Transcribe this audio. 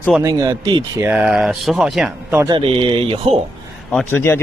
坐那个地铁10号线到这里以后，直接。